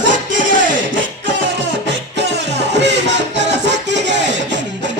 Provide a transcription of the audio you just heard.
ಸೊಕ್ಕಿಗೆ, ಧಿಕ್ಕಾರ, ಧಿಕ್ಕಾರ. ಶ್ರೀಮಂತರ ಸೊಕ್ಕಿಗೆ.